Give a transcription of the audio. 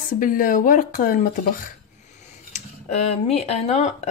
بالورق المطبخ، mais أنا.